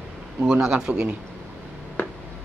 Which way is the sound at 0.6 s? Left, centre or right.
Centre.